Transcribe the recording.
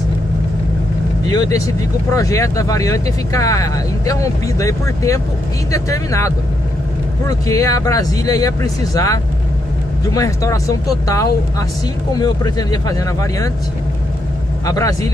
E eu decidi que o projeto da variante ia ficar interrompido aí por tempo indeterminado, porque a Brasília ia precisar de uma restauração total, assim como eu pretendia fazer na variante. A Brasília.